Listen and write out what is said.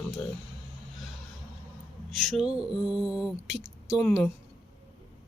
Şu Pictonno.